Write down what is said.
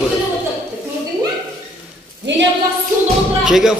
O'tiribdi, ko'rdingmi? Yana bular stulda o'tiradi. Kelgan.